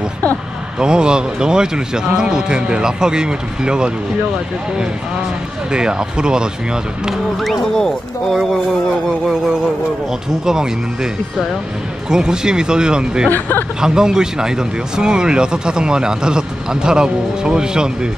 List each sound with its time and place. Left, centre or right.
0.7 s speech: right
5.7 s speech: right
7.7 s speech: centre
10.4 s speech: centre
12.1 s speech: centre
13.3 s speech: left
13.7 s speech: centre